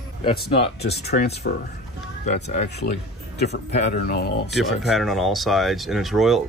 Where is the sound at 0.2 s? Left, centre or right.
Centre.